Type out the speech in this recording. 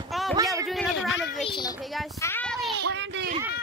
Yeah, we're doing another round of eviction, okay, guys? Brandon!